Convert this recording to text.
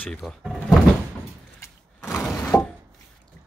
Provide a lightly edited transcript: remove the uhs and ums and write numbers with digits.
Cheaper.